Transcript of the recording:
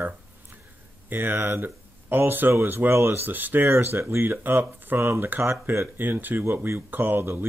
And also as well as the stairs that lead up from the cockpit into what we call the